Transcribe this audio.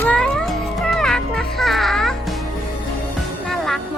ว้าวน่ารักนะคะ น่ารัก